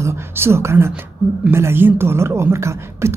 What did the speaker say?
Sidoo kalena malaayiin dollar oo markaa.